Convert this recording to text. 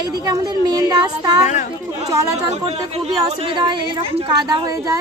এইদিকে আমাদের মেন রাস্তা, চলাচল করতে খুবই অসুবিধা হয়, এইরকম কাদা হয়ে যায়।